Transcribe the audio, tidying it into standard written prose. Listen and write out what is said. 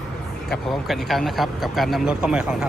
กลับมาพบกันอีกครั้งนะครับ กับการนำรถเข้ามาของทาง